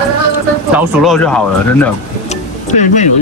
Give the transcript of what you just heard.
老鼠肉就好了，真的。这一份有。